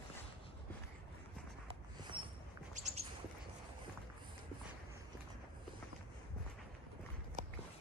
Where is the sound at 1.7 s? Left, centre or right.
Centre.